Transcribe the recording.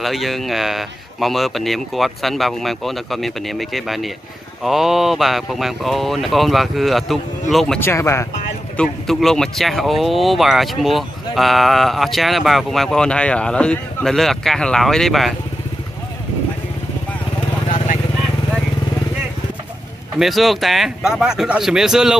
ឥឡូវយើងមកមើលពនាមគាត់សិនបាទពុកម៉ែបងប្អូនតើគាត់មានពនាមអីគេបាទនេះអូបាទពុកម៉ែបងប្អូនបាទគឺទូកលោកម្ចាស់បាទទូកលោកម្ចាស់អូបាទឈ្មោះអស្ចារ្យណាស់បាទពុកម៉ែបងប្អូនហើយឥឡូវនៅលើអាកាសឡើយទេបាទជំរាបសួរតា បាទ ជំរាបសួរលោក។